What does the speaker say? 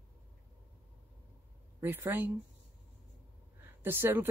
Refrain. The